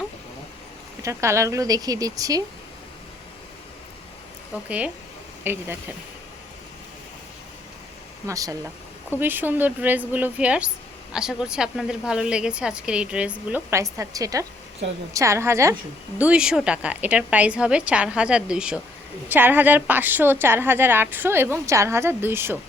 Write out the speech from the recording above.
এটার কালারগুলো দেখিয়ে দিচ্ছি। ওকে, এই যে দেখেন, মাশাল্লাহ, খুবই সুন্দর ড্রেসগুলো ভিউয়ার্স। আশা করছি আপনাদের ভালো লেগেছে আজকের এই ড্রেসগুলো। প্রাইস থাকছে এটার 4200 টাকা। এটার প্রাইস হবে 4200, 4500, 4800 এবং 4200।